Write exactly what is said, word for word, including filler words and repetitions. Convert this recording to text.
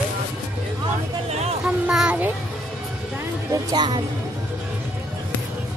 हमारे विचार।